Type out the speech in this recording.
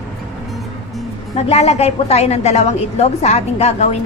Maglalagay po tayo ng dalawang itlog sa ating gagawin.